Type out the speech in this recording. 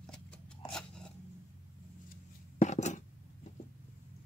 (no speech)